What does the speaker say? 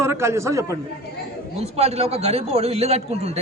వరకు కాల్ చేస్తారు చెప్పండి. మున్సిపాలిటీలో ఒక గరీబోడు ఇల్లు కట్టుకుంటుంటే.